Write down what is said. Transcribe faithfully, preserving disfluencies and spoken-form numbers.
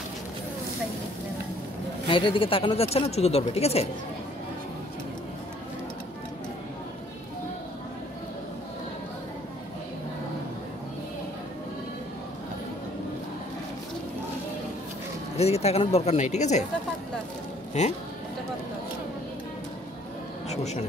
হ্যাঁ, এটার দিকে তাকানো যাচ্ছে না, চোখে ধরবে, ঠিক আছে? এটার দিকে তাকানোর দরকার নাই, ঠিক আছে? হ্যাঁ, সমস্যা নেই।